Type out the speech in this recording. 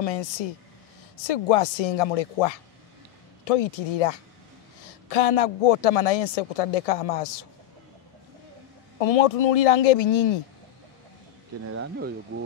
Ensi si ggwe asinga mulekwa, toyitirira. Kaana ggwe otama, naye ensi ekutaddeko amaaso. Omumwa otunuulira ng'ebinyinyi. Kenera ani oyo?